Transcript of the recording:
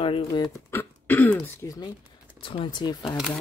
Started with, excuse me, $25.